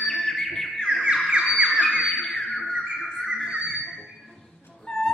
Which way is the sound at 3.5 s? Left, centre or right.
Right.